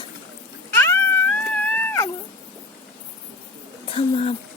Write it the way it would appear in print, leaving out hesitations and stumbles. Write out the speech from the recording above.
Tamam.